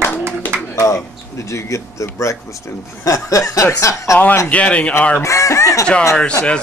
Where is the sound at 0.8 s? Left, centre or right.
Left.